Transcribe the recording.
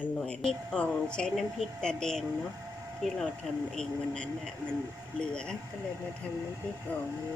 ร่อยพริกอ่องใช้น้ำพริกตาแดงเนาะที่เราทำเองวันนั้นน่ะมันเหลือก็เลยมาทำน้ำพริกอ่องมัน